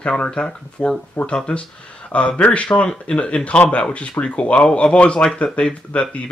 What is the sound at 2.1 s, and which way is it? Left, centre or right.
Speech, left.